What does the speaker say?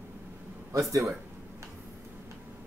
Let's do it.